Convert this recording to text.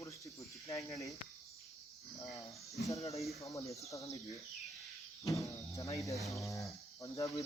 District Chiknayakanahalli ನಿಸರ್ಗ dairy ಫಾರ್ಮಲ್ಲಿ ಹಸು ತಗೊಂಡಿದ್ವಿ. ಚೆನ್ನಾಗಿದೆ ಹಸು. ಪಂಜಾಬಿ.